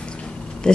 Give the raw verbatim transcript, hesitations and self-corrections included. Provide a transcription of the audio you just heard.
The